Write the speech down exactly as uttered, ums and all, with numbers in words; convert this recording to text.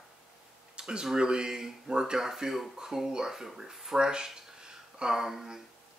It's really working. I feel cool. I feel refreshed. Um,